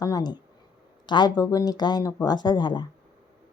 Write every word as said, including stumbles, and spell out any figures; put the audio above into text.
काय बघू नि काय नको असा झाला.